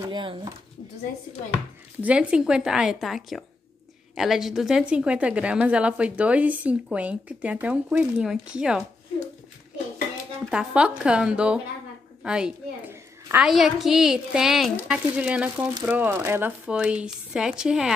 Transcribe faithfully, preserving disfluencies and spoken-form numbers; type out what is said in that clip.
Juliana? duzentos e cinquenta. duzentos e cinquenta, ah, é, tá aqui, ó. Ela é de duzentos e cinquenta gramas, ela foi dois e cinquenta. Tem até um coelhinho aqui, ó. Tá focando. Aí. Aí aqui tem... A que a Juliana comprou, ó. Ela foi sete reais.